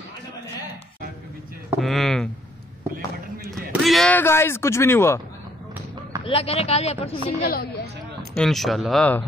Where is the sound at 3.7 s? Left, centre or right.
Centre.